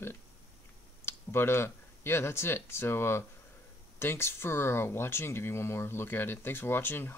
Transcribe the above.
But yeah, that's it. So thanks for watching. Give you one more look at it. Thanks for watching.